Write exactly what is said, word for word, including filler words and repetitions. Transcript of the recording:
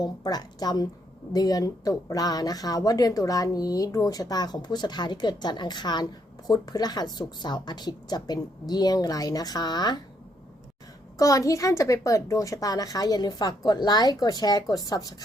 ประจำเดือนตุลานะคะ ว่าเดือนตุลานี้ดวงชะตาของผู้ศรัทธาที่เกิดจันทร์อังคาร พุธพฤหัสศุกร์เสาร์อาทิตย์จะเป็นเยี่ยงไรนะคะ ก่อนที่ท่านจะไปเปิดดวงชะตานะคะ อย่าลืมฝากกดไลค์กดแชร์กด Subscribe.